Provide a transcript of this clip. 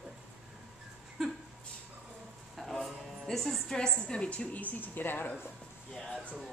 Uh-oh. This dress is going to be too easy to get out of. Yeah, it's a little.